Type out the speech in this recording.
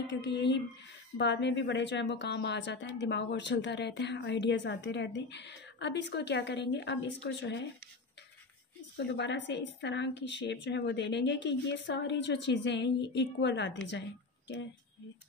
क्योंकि यही बाद में भी बड़े जो है वो काम आ जाता है, दिमाग और चलता रहता है, आइडियाज़ आते रहते हैं। अब इसको क्या करेंगे, अब इसको जो है इसको दोबारा से इस तरह की शेप जो है वो दे लेंगे कि ये सारी जो चीज़ें हैं ये इक्वल आती जाएँ। क्या है?